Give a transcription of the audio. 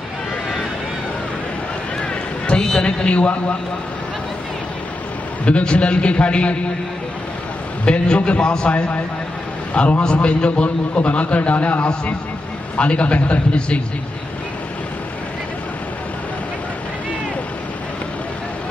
सही कनेक्ट नहीं हुआ। विपक्षी दल के खिलाड़ी बेंजो के पास आए और वहां से बेंजो बॉल को बनाकर डाले और आसिफ अली का बेहतर फिनिशिंग।